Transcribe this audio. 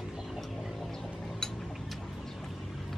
(no speech)